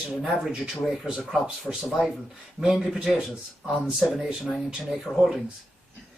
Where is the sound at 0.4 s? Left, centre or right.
Centre.